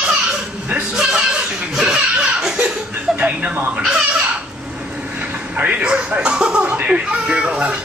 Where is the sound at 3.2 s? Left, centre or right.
Right.